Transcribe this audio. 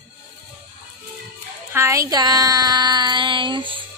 Hi guys!